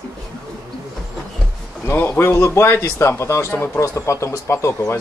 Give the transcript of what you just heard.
Но вы улыбаетесь там, потому что мы просто потом из потока возьмем.